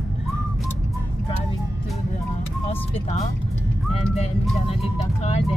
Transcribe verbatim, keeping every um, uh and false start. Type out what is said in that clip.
Driving to the hospital and then gonna leave the car.